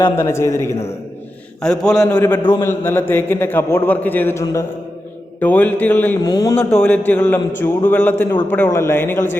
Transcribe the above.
തന്നെ ചെയ്തിരിക്കുന്നത്. അതുപോലെ തന്നെ ഒരു ബെഡ്റൂമിൽ നല്ല തേക്കിന്റെ കബോർഡ് വർക്ക് ചെയ്തിട്ടുണ്ട്. ടോയ്ലറ്റുകളിൽ 3 ടോയ്ലറ്റുകളിലും ചൂടുവെള്ളത്തിന്റെ ഉൾപ്പെടെയുള്ള ലൈനുകൾ.